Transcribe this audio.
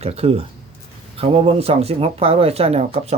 ก็คือ เขามาเบิ่งช่อง 16 พารวย Channel กับช่อง